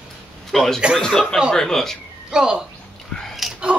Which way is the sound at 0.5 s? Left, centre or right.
Centre.